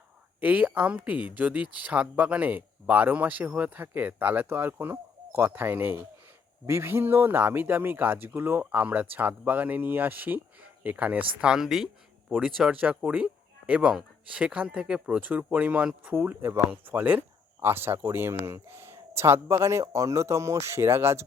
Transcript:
এই আমটি যদি ছাদ বাগানে 12 মাসে হয়ে থাকে তাহলে তো আর কোনো কথাই নেই। বিভিন্ন নামি দামি গাছগুলো আমরা ছাদ বাগানে নিয়ে আসি, এখানে স্থান দিই, পরিচর্যা করি এবং সেখান থেকে প্রচুর পরিমাণ ফুল এবং ফলের আশা করি। ছাদ বাগানে অন্যতম সেরা গাছ।